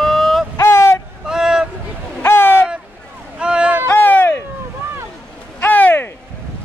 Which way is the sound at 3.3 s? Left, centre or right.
Centre.